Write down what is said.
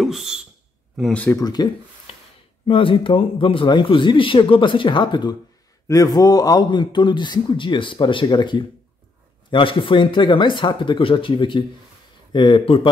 Não sei porquê. Mas então, vamos lá. Inclusive chegou bastante rápido. Levou algo em torno de 5 dias para chegar aqui. Eu acho que foi a entrega mais rápida que eu já tive aqui, por